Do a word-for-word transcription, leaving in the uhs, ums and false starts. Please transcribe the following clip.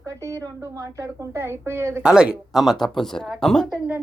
ఒకటి రెండు మాట్లాడుకుంటే అయిపోయేది. అలాగే అమ్మ, తప్పనిసరి అమ్మ. కాకపోతే.